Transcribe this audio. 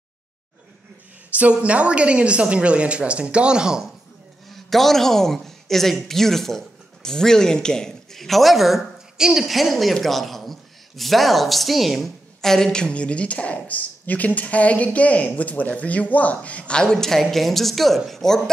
So now we're getting into something really interesting. Gone Home. Gone Home is a beautiful, brilliant game. However, independently of Gone Home, Valve, Steam, added community tags. You can tag a game with whatever you want. I would tag games as good or bad.